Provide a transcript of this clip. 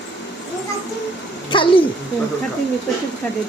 खाल्ली. खाते मी, तशीच खाते.